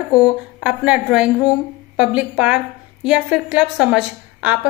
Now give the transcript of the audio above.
को अपना drawing room, public park या फिर क्लब समझ आपस।